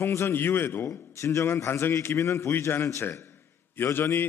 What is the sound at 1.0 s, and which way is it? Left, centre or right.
A man's voice, left.